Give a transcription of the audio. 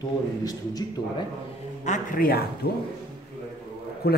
Un distruggitore, ha creato con la